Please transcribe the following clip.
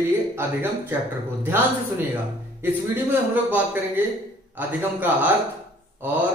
लिए अधिगम चैप्टर को ध्यान से सुनिएगा। इस वीडियो में हम लोग बात करेंगे अधिगम का अर्थ और।